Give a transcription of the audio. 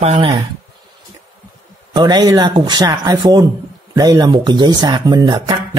Bạn nè, ở đây là cục sạc iPhone, đây là một cái dây sạc mình đã cắt.